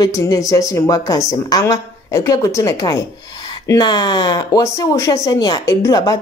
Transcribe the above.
Bɛtumi de nsa asi ne bo aka nsɛm. Anwa, Akua Koto na ɛkaeɛ. Na wɔse wohwɛ sɛnea ɛduru aba.